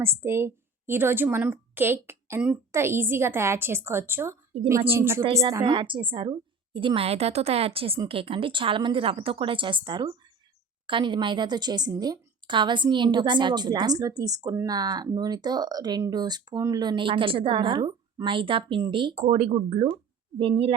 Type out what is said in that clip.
నమస్తే. ఈరోజు మనం కేక్ ఎంత ఈజీగా తయారు చేసుకోవచ్చో ఇది మా మీకు నేను చిన్నత్తయ్య గారు చూపిస్తాను. తయారు చేశారు. ఇది మైదాతో తయారు చేసిన కేక్ అండి. చాలామంది రవ్వతో కూడా చేస్తారు, కానీ ఇది మైదాతో చేసింది. కావాల్సినవి ఏంటో ఒకసారి ముందుగానే ఒక చూద్దాం. గ్లాస్లో తీసుకున్న నూనెతో 2 స్పూన్లు నెయ్యి పంచదార, కలుపుకున్నారు. మైదా పిండి, కోడిగుడ్లు, వెనీలా.